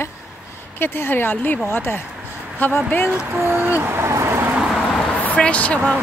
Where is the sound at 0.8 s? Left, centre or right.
Left.